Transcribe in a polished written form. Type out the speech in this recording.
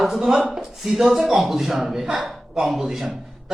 হচ্ছে তোমার সিতে হচ্ছে কম্পোজিশন আসবে। হ্যাঁ, কম্পোজিশন।